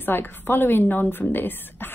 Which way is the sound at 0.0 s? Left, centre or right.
Left.